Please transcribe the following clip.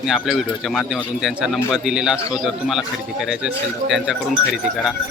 आणि आपल्या व्हिडिओच्या माध्यमातून त्यांचा नंबर दिलेला असतो. जर तुम्हाला खरेदी करायची असेल तर त्यांच्याकडून खरेदी करा.